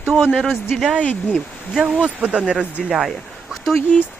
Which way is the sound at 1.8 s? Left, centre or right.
Centre.